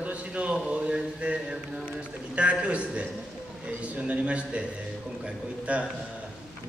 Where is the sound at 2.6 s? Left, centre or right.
Right.